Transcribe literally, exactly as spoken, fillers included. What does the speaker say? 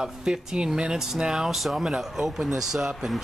About fifteen minutes now, so I'm gonna open this up and